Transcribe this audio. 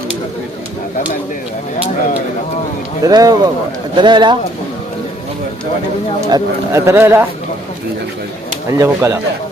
എത്ര വില? എത്ര വില? 5.75.